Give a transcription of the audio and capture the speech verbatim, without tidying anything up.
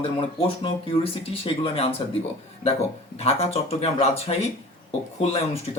মনে প্রশ্ন, কিউরিসিটি, সেগুলো আমি আনসার দিব। দেখো, ঢাকা, চট্টগ্রাম, রাজশাহী ও খুলনায় অনুষ্ঠিত।